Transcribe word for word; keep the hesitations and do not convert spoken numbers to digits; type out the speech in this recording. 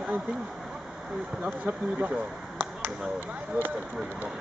Ein Ding. Ja, ich habe nur gedacht. Genau, du hast das gemacht.